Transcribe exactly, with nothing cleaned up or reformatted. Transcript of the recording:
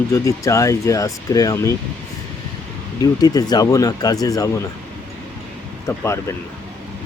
যদি চায় যে আজকে আমি ডিউটিতে যাব না, কাজে যাব না, তা পারবেন না।